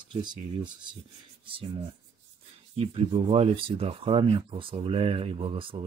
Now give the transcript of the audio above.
Воскресе явился сему. И пребывали всегда в храме, прославляя и благословляя.